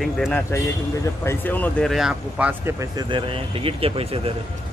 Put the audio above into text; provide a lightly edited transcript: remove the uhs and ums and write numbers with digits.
देना चाहिए, क्योंकि जब पैसे उन्होंने दे रहे हैं, आपको पास के पैसे दे रहे हैं, टिकट के पैसे दे रहे हैं।